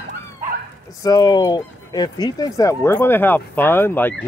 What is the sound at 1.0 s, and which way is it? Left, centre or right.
Speech, centre.